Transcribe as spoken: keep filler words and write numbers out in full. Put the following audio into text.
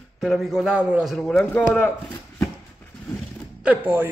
Per l'amico Nanola se lo vuole ancora. E poi